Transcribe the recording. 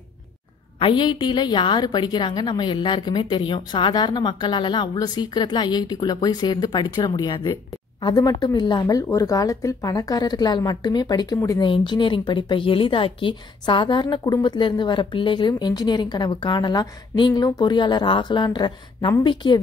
ஐஐடியில் யார் படிக்கிறாங்க நம்ம எல்லாருக்குமே தெரியும். சாதாரண மக்களாலலாம் அவ்வளோ சீக்கிரத்தில் ஐஐடிக்குள்ளே போய் சேர்ந்து படிச்சிட முடியாது. அது மட்டும் இல்லாமல் ஒரு காலத்தில் பணக்காரர்களால் மட்டுமே படிக்க முடிந்த இன்ஜினியரிங் படிப்பை எளிதாக்கி சாதாரண குடும்பத்திலிருந்து வர பிள்ளைகளையும் இன்ஜினியரிங் கனவு காணலாம், நீங்களும் பொறியாளர் ஆகலான்ற நம்பிக்கையை.